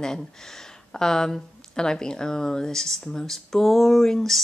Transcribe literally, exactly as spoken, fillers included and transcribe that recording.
Then. Um, and I've been, oh, this is the most boring.